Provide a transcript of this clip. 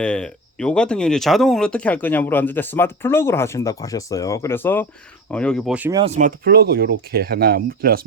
요 같은 경우에 자동을 어떻게 할 거냐 물어봤는데 스마트 플러그로 하신다고 하셨어요. 그래서 여기 보시면 스마트 플러그 요렇게 하나.